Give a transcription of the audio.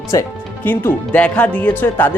হচ্ছে, কিন্তু দেখা দিয়েছে তাদের।